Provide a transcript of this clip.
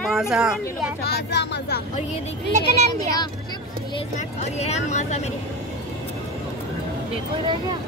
माजा। माजा। और ये देखिए मेरा चिप्स, लेज और ये है माजा मेरी। देखो।